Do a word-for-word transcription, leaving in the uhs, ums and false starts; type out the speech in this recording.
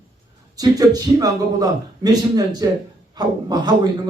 직접 취임한 것보다 몇십 년째 하고, 하고 있는.